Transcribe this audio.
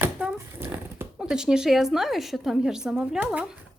там. Ну, точніше, я знаю, що там, я ж замовляла.